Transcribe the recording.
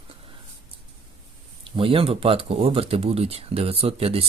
В моєму випадку оберти будуть 950.